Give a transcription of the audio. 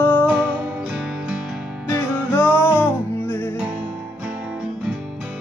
Be lonely.